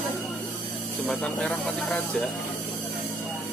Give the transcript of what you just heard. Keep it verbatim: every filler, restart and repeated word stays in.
Jembatan Perak Patikraja.